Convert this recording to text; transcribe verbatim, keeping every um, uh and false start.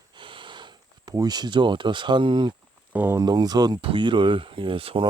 보이시죠? 저 산 어, 능선 부위를 예, 소나.